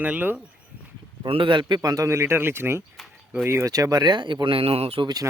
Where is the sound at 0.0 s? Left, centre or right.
Right.